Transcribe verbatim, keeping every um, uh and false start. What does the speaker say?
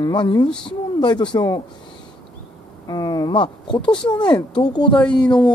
まあ入試問題としても、うん、まあ今年のね、東工大の